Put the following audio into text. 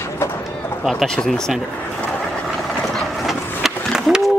Oh, I thought she was gonna send it.